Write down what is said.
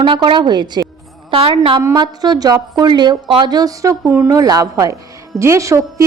করা হয়েছে। তার নামমাত্র জপ করলেও অজস্র পূর্ণ লাভ হয়। যে শক্তি।